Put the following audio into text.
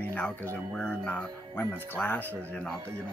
Me now because I'm wearing women's glasses, you know.